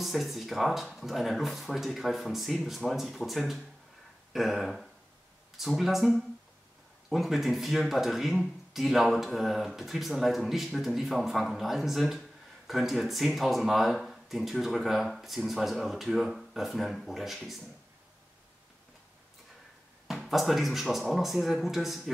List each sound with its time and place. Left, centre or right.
0.0 s speech: centre
20.1 s speech: centre